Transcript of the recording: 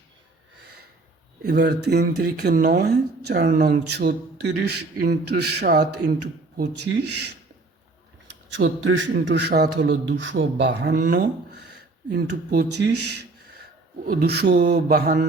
এবার 3 তিরিখে 9, 4 নং 36 into 7 into 25। 36 into 7 হলো 252 ইন্টু 25, 252।